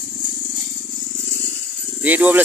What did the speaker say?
Di 12.